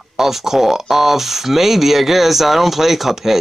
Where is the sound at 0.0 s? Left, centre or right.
Centre.